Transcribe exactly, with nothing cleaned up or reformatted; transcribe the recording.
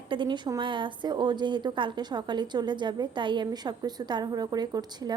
একটা দিনই সময় আছে, ও যেহেতু কালকে সকালে চলে যাবে তাই আমি সব কিছু তাড়াহুড়ো করে করছিলাম।